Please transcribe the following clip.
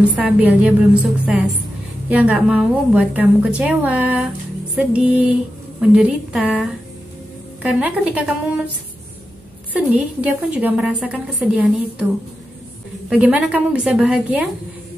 Stabil, dia belum sukses. Dia nggak mau buat kamu kecewa, sedih, menderita. Karena ketika kamu sedih, dia pun juga merasakan kesedihan itu. Bagaimana kamu bisa bahagia?